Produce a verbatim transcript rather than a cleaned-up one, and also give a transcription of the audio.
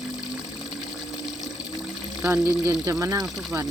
ตอนเย็นๆจะมานั่งทุกวัน